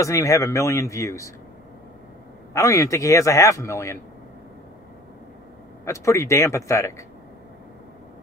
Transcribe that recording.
Doesn't even have a million views. I don't even think he has a half a million. That's pretty damn pathetic.